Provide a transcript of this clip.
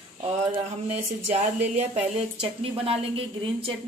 और हमने इसे जार ले लिया। पहले एक चटनी बना लेंगे, ग्रीन चटनी।